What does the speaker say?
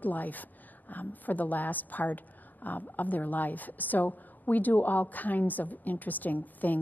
Life for the last part of their life. So we do all kinds of interesting things.